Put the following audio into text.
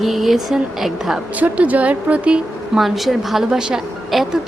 গিয়েছেন এক ধাপ। ছোট্ট জয়ের প্রতি মানুষের ভালোবাসা এতটা।